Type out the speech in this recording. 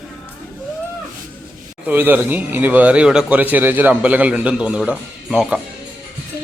തൊഴുതിറങ്ങി. ഇനി വേറെ ഇവിടെ കുറേ ചെറിയ ചെറിയ അമ്പലങ്ങളുണ്ടെന്ന് തോന്നുന്നു. ഇവിടെ നോക്കാം.